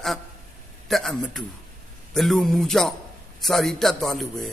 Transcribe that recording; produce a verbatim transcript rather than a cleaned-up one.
တတ်အမတူဘယ်လိုမူကြောင့်စာရီတတ်သွားလို့ပဲ။